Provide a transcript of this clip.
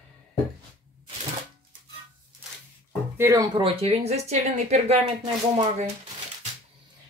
Берем противень, застеленный пергаментной бумагой.